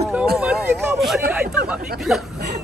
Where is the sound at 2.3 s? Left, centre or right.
Right.